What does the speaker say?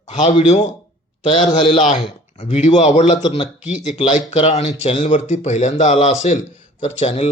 हा व्हिडिओ तयार झालेला आहे. व्हिडिओ आवडला तर नक्की एक लाईक करा आणि चॅनलवरती पहिल्यांदा आला असेल तर चॅनलला.